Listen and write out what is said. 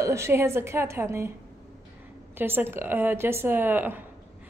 She has a cat, honey. Just a.